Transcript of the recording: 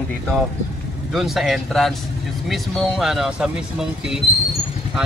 Dito, dun sa entrance, yung mismong ano, sa mismong T.